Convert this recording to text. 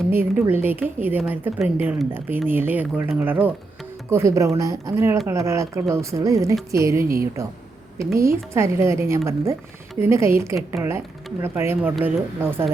പിന്നെ ഇതിന്റെ ഉള്ളിലേക്ക് ഇതേമാതിരത്തെ പ്രിൻറ്റുകളുണ്ട്. അപ്പോൾ ഈ നീലയോ ഗോൾഡൻ കളറോ കോഫി ബ്രൗണ് അങ്ങനെയുള്ള കളറുകളൊക്കെ ബ്ലൗസുകൾ ഇതിന് ചേരുകയും ചെയ്യും കേട്ടോ. പിന്നെ ഈ സാരിയുടെ കാര്യം ഞാൻ പറഞ്ഞത്, ഇതിന്റെ കയ്യിൽ കെട്ടുള്ള നമ്മുടെ പഴയ മോഡലൊരു ബ്ലൗസാണ്.